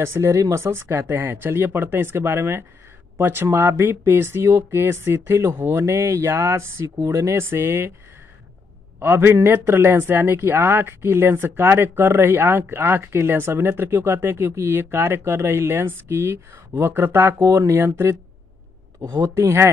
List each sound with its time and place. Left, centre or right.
0.0 s speech: right
9.0 s speech: right